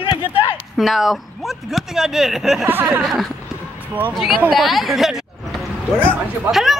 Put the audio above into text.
You didn't get that? No. What? Good thing I did. Did you get that? What up? Hello.